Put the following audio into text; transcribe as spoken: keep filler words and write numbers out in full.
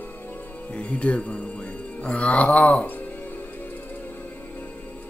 Yeah, he did run away. Ah.